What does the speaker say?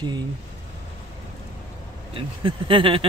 And